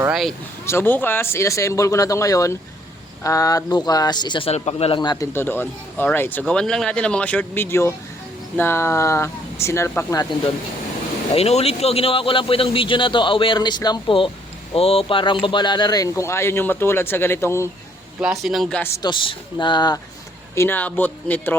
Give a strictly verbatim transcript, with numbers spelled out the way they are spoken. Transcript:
Alright. So bukas, inassemble ko na to ngayon. At bukas, isasalpak na lang natin to doon. Alright. So gawan lang natin ng mga short video na sinalpak natin doon. Ay, inuulit ko, ginawa ko lang po itong video na to, awareness lang po o parang babala na rin kung ayaw nyo matulad sa ganitong klase ng gastos na inabot ni.